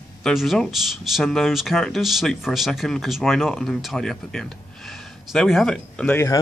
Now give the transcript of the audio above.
Those results, send those characters, sleep for a second, because why not, and then tidy up at the end. So there we have it, and there you have